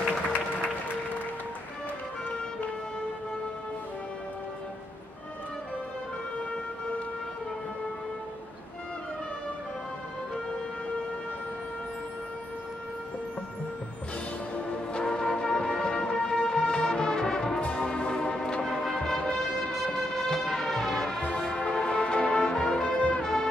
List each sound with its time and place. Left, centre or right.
15.0 s music: left
18.6 s music: centre
18.9 s music: centre
21.2 s music: left
23.2 s music: centre